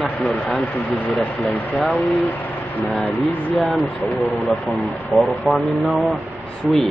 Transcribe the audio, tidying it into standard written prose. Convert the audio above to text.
نحن الآن في جزيرة لنكاوي ماليزيا، نصور لكم غرفة من نوع suite.